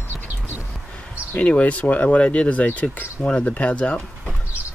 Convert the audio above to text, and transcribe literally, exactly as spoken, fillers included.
Anyways, what, what I did is I took one of the pads out.